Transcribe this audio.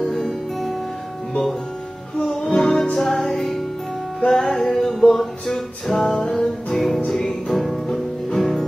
หมดหัวใจ แพ้หมดทุกทางจริงๆ